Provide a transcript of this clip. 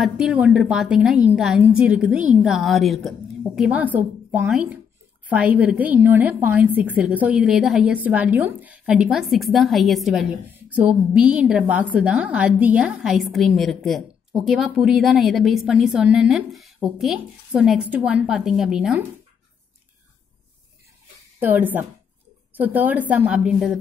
10இல் 1 பார்த்தீங்கன்னா இங்கே 5 இருக்குது, இங்கே 6 இருக்குது. ஓகேவா? ஸோ 0.5 இருக்குது, இன்னொன்று 0.6 இருக்குது. ஸோ இதில் எது ஹையஸ்ட் வேல்யூ? கண்டிப்பாக 6 தான் highest value. So பின்ற பாக்ஸில் தான் அதிக ஐஸ்கிரீம் இருக்குது. ஓகேவா? புரியுதா நான் எதை பேஸ் பண்ணி சொன்னேன்னு? Okay. So next one பார்த்தீங்க அப்படின்னா third sum. So third sum அப்படின்றது.